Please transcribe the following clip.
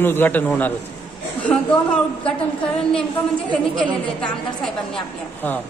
उद्घाटन होणार होते. दोन उद्घाटन खरं नेमकं म्हणजे ह्यांनी केलेलं आहे त्या आमदार साहेबांनी आपल्या.